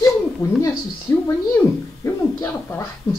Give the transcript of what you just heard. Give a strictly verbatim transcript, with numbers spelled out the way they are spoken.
Eu não conheço Silva nenhum. Eu não quero falar com